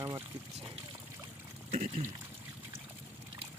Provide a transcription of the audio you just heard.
আমার কিচ্ছু।